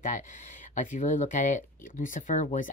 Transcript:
That if you really look at it, Lucifer was